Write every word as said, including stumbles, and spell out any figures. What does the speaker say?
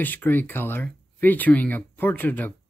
Gray color, featuring a portrait of